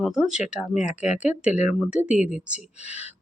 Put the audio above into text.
মতন, সেটা আমি একে একে তেলের মধ্যে দিয়ে দিচ্ছি।